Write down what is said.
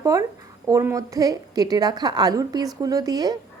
পর ওর মধ্যে কেটে রাখা আলুর পিসগুলো দিয়ে।